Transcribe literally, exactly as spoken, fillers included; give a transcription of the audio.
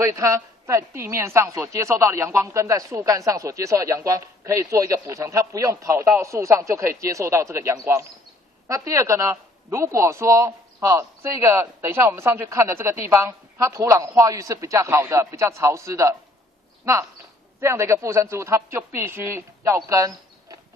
所以它在地面上所接受到的阳光，跟在树干上所接受的阳光可以做一个补偿，它不用跑到树上就可以接受到这个阳光。那第二个呢，如果说哈，这个等一下我们上去看的这个地方，它土壤化育是比较好的，比较潮湿的，那这样的一个附生植物，它就必须要跟